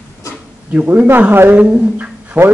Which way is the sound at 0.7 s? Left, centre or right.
Right.